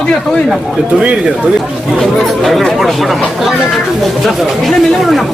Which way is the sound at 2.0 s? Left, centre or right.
Centre.